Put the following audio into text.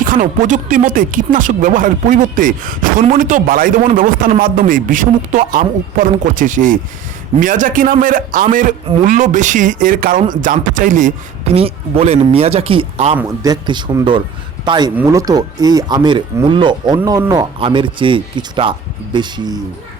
শিখানো প্রযুক্তি মতে কীটনাশক ব্যবহারের পরিবর্তে সম্মানিত বালাই দমন ব্যবস্থার মাধ্যমে বিষমুক্ত আম উৎপাদন করছে সে। মিয়াজাকি নামের আমের মূল্য বেশি, এর কারণ জানতে চাইলে তিনি বলেন, মিয়াজাকি আম দেখতে সুন্দর, তাই মূলত এই আমের মূল্য অন্য অন্য আমের চেয়ে কিছুটা বেশি।